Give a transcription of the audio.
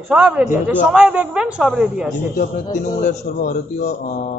সব রেডি আছে, সময় দেখবেন সব রেডি আছে। যেহেতু আপনার তৃণমূলের সর্বভারতীয়।